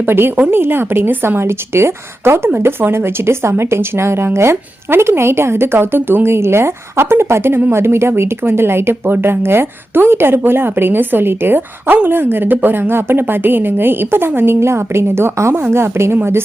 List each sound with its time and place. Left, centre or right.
0.0 s a woman's voice: right